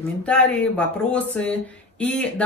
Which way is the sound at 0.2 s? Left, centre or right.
Centre.